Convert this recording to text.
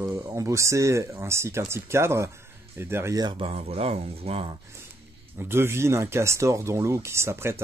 embossé ainsi qu'un type cadre. Et derrière, ben voilà, on voit on devine un castor dans l'eau qui s'apprête